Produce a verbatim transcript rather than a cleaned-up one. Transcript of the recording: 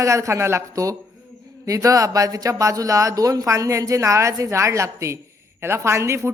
कारखाना लागतो. तिथं बा- त्याच्या बाजूला दोन फांद्यांचे नारळाचे झाड लागते. याला फांदी फुट.